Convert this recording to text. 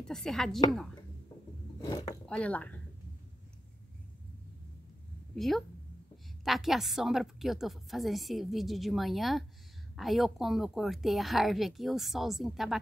Tá cerradinho, ó. Olha lá. Viu? Tá aqui a sombra, porque eu tô fazendo esse vídeo de manhã. Aí, como eu cortei a árvore aqui, o solzinho tá batendo.